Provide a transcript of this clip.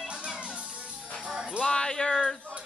Liars!